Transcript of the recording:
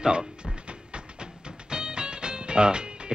Oo.